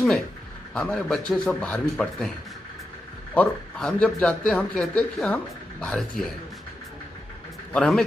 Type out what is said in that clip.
में हमारे बच्चे सब बाहर भी पढ़ते हैं और हम जब जाते हैं, हम कहते हैं कि हम भारतीय हैं और हमें।